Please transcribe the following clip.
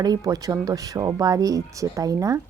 পছন্দ, সবারই ইচ্ছে, তাই না?